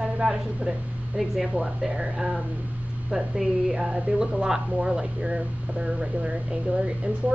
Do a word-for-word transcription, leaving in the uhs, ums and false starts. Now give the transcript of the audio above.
About. I should put a, an example up there. Um, but they, uh, they look a lot more like your other regular Angular imports.